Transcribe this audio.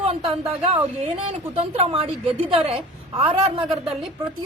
ಅಂತ ಅಂದಾಗ ಅವ್ರು ಏನೇನು ಕುತಂತ್ರ ಮಾಡಿ ಗೆದ್ದಿದ್ದಾರೆ RR ನಗರದಲ್ಲಿ ಪ್ರತಿ.